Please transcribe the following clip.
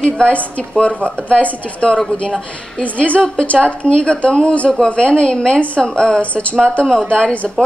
2022 година. Излиза от печат книгата му, озаглавена „И мен съчмата ме удари“.